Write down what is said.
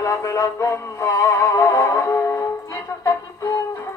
Bella donna. Wieczór taki piękny.